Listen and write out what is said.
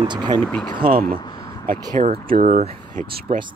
To kind of become a character, express.